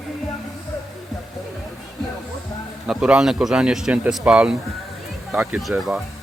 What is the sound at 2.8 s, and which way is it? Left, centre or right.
A man's voice, centre.